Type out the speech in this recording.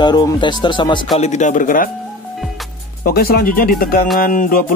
Jarum tester sama sekali tidak bergerak. Oke, selanjutnya di tegangan 20